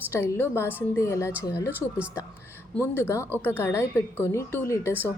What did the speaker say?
స్టైల్లో బాసుంది ఎలా చేయాలో చూపిస్తా. ముందుగా ఒక కడాయి పెట్టుకొని 2 లీటర్స్ ఆఫ్